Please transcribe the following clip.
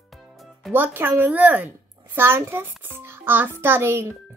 What can we learn? Scientists are studying.